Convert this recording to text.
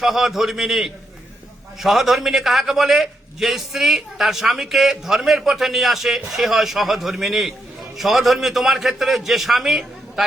সহধর্মিনী। সহধর্মিনী কাহাকে বলে? যে স্ত্রী তার স্বামীকে ধর্মের পথে নিয়ে আসে সে হয় সহধর্মিনী। সহধর্মী তোমার ক্ষেত্রে যে স্বামী তার